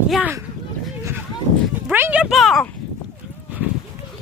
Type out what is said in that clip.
Yeah. Bring your ball.